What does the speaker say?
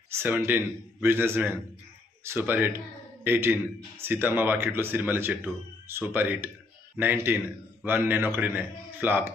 17 Business Man super hit. 18 Seethamma Vakitlo Sirimalle Chettu super hit. 19 One Nenokadine flop.